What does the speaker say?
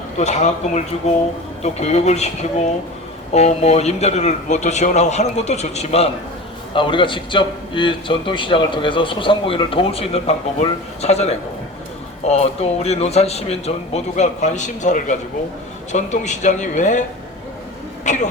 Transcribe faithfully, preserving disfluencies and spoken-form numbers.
또 장학금을 주고 또 교육을 시키고 어 뭐 임대료를 뭐 또 지원하고 하는 것도 좋지만 아 우리가 직접 이 전통시장을 통해서 소상공인을 도울 수 있는 방법을 찾아내고 어 또 우리 논산 시민 전 모두가 관심사를 가지고 전통시장이 왜 필요.